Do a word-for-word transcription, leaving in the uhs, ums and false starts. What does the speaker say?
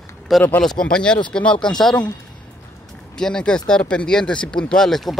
Pero para los compañeros que no alcanzaron, tienen que estar pendientes y puntuales, compañeros.